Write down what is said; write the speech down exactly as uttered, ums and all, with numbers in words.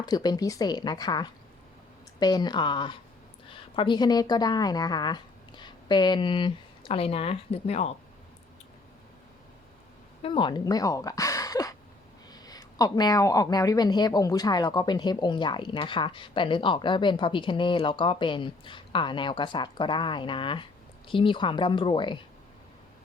ถือเป็นพิเศษนะคะ เป็นอ่า พระพิฆเนศก็ได้นะคะ เป็น อะไรนะ นึกไม่ออก ไม่หมอนึกไม่ออกอะ ออกแนวออกแนวที่เป็นเทพองค์ผู้ชายแล้วก็เป็นเทพองค์ใหญ่นะคะ แต่นึกออกก็เป็นพระพิฆเนศแล้วก็เป็น แนวกษัตริย์ก็ได้นะ ที่มีความร่ำรวย